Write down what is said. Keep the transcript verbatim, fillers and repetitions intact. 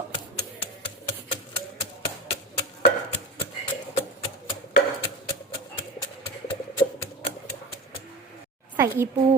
ใส่อีปู